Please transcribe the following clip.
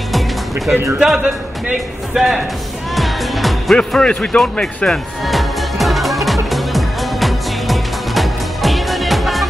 Because it doesn't make sense. We're furries, we don't make sense.